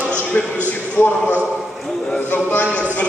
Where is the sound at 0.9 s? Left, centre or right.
Left.